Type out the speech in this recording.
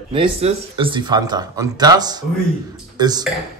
Nächstes ist die Fanta. Und das ist...